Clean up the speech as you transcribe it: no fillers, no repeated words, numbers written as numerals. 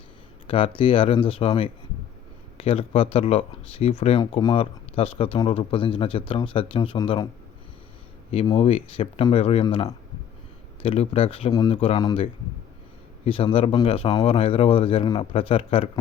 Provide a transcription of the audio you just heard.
కార్తీ, అరవింద్ స్వామి కీలక పాత్రల్లో సి ప్రేమ్ కుమార్ దర్శకత్వంలో రూపొందించిన చిత్రం సత్యం సుందరం. ఈ మూవీ సెప్టెంబర్ 28న తెలుగు ప్రేక్షకుల ముందుకు రానుంది. ఈ సందర్భంగా సోమవారం హైదరాబాద్లో జరిగిన ప్రచార కార్యక్రమంలో.